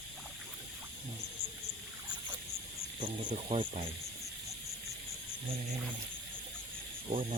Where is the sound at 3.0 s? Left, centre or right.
Right.